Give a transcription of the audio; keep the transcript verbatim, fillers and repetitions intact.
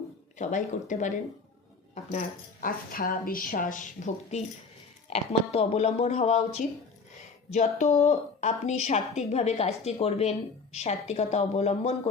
সবাই করতে পারেন। আপনার আস্থা, বিশ্বাস, ভক্তি একমাত্র অবলম্বন হওয়া উচিত। যত আপনি সাত্ত্বিকভাবে কাজটি করবেন, সাত্ত্বিকতা অবলম্বন।